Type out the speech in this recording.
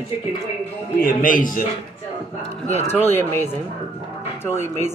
We amazing. Yeah, totally amazing. Totally amazing.